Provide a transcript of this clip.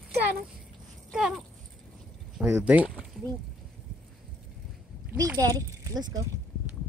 Got him. Got him. You think? Beat. Beat Daddy. Let's go.